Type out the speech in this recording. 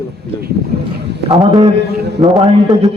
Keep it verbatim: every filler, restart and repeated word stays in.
আমাদের নৌবাহিনীতে যুক্ত।